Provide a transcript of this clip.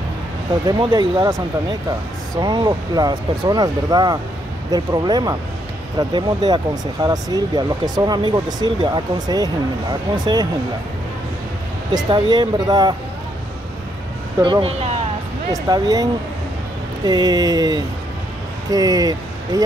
Tratemos de ayudar a Santaneca. Son las personas, ¿verdad?, del problema. Tratemos de aconsejar a Silvia. Los que son amigos de Silvia, aconséjenla, aconséjenla. Está bien, ¿verdad? Perdón. Está bien que ella